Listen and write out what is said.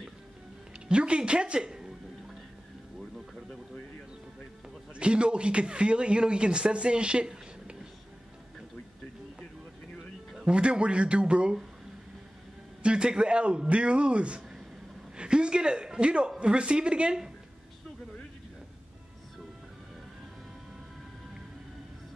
You can catch it. He know he can feel it. You know, he can sense it and shit. Then what do you do, bro? Do you take the L? Do you lose? He's gonna, you know, receive it again?